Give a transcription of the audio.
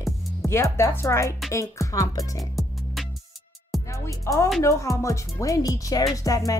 Yep, that's right, incompetent. Now, we all know how much Wendy cherished that man.